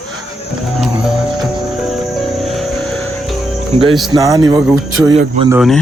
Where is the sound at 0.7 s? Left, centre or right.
Centre.